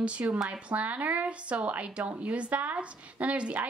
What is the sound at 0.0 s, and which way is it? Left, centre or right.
A woman's voice, right.